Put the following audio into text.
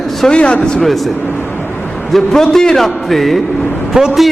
সহিহ হাদিস রয়েছে যে প্রতি রাত্রে প্রতি